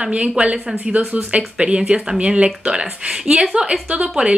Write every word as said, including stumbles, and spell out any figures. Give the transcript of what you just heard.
También cuáles han sido sus experiencias también lectoras. Y eso es todo por el